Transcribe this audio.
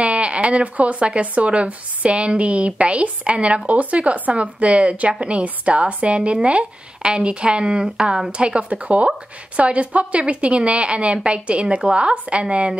And then of course like a sort of sandy base, and then I've also got some of the Japanese star sand in there, and you can take off the cork. So I just popped everything in there and then baked it in the glass, and then